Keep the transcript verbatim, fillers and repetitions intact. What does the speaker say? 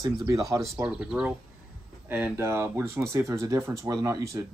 Seems to be the hottest part of the grill. And uh, we're just gonna see if there's a difference whether or not you should